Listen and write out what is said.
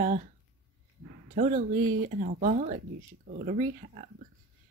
Totally an alcoholic. You should go to rehab.